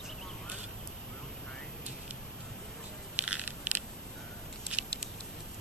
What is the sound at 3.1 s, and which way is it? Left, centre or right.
Crushing, centre.